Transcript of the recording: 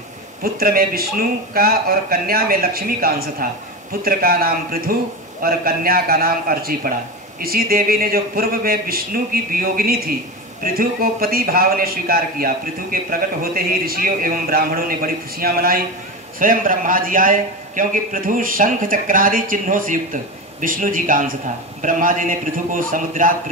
पुत्र में विष्णु का और कन्या में लक्ष्मी का अंश था। पुत्र का नाम पृथु और कन्या का नाम अर्ची पड़ा। इसी देवी ने जो पूर्व में विष्णु की वियोगिनी थी, पृथु को पति भाव ने स्वीकार किया। पृथु के प्रकट होते ही ऋषियों एवं ब्राह्मणों ने बड़ी खुशियां मनाई। स्वयं ब्रह्मा जी आए, क्योंकि पृथु शंख चक्रादि चिन्हों से युक्त विष्णु जी का अंश था। ब्रह्मा जी ने पृथु को समुद्रात।